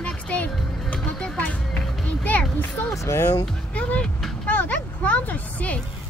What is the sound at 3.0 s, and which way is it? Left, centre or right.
Speech, left.